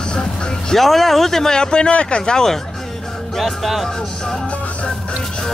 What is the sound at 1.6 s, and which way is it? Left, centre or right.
Speech, left.